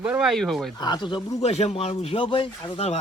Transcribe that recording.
બરવા આવ્યું હોય તો. આ તો જબરું કશે મારું છે ભાઈ, આ તો તાર.